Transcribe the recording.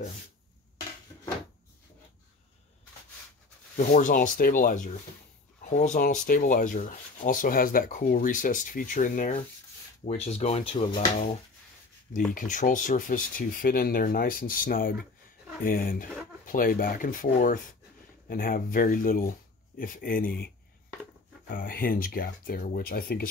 The horizontal stabilizer. Horizontal stabilizer also has that cool recessed feature in there, which is going to allow the control surface to fit in there nice and snug and play back and forth and have very little, if any, hinge gap there, which I think is